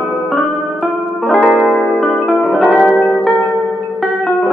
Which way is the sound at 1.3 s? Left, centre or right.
Centre.